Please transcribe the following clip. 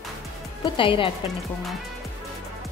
இப்போ தயிர் ஆட் பண்ணிக்கோங்க.